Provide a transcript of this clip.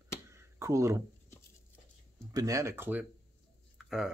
Cool little banana clip.